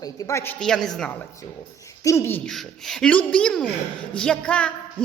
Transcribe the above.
Бачите, я не знала цього. Тим більше, людину, яка